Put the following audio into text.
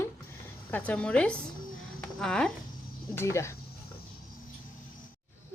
কাঁচামরিচ আর জিরা।